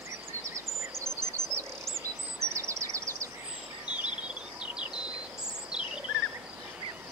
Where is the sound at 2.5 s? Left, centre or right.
Right.